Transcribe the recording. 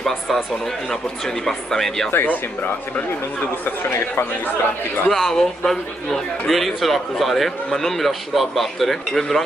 Pasta sono una porzione di pasta media. Sai che sembra? Sembra il menù degustazione che fanno nei ristoranti classici. Bravo, bravissimo. Io inizio ad accusare, ma non mi lascerò abbattere. Prenderò.